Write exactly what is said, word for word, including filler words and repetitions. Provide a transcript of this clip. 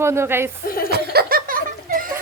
പോന്നു ഗൈസ്.